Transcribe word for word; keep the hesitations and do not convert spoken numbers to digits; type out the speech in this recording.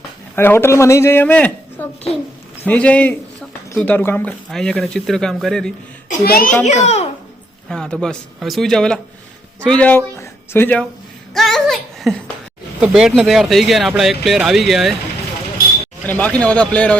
અરે, હોટલમાં નહીં જઈએ અમે. નહીં જઈ. તું તારું કામ કર. અહીંયા કને ચિત્ર કામ કરે રી, તું તારું કામ કર. હા, તો બસ હવે સુઈ જાઓ. વેલા સુઈ જાઓ, સુઈ જાઓ. તો બેટને તૈયાર થઈ ગયા અને આપણા એક પ્લેયર આવી ગયા છે અને બાકીના બધા પ્લેયર.